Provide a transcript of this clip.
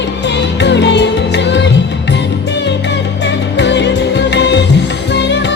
കുടയും ചൂടി തത്തേ തത്തക്കുരുന്നുകൾ.